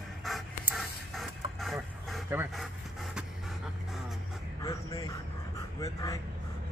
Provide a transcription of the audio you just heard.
Come here. Come here. With me. With me.